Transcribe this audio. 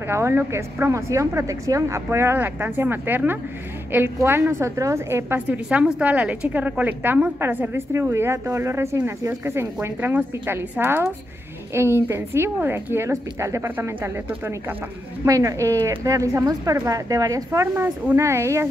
En lo que es promoción, protección, apoyo a la lactancia materna, el cual nosotros pasteurizamos toda la leche que recolectamos para ser distribuida a todos los recién nacidos que se encuentran hospitalizados en intensivo de aquí del Hospital Departamental de Totonicapán. Bueno, realizamos de varias formas. Una de ellas